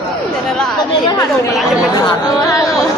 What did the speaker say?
เดี๋ยวนะล่ะ ประมวลไม่ทัน เดี๋ยวเป็น